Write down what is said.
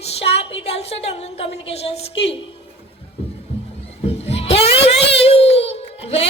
Sharp. It also develops communication skill. Thank you.